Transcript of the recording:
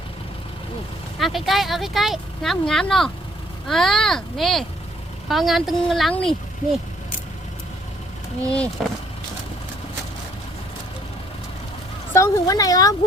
อ่ะ ใก้ๆ เอาใก้ๆ งาม งามเนาะ เออ นี่ พองามตึงหลังนี่ นี่ นี่ ส่งถึงวันไหนอ๋อ พร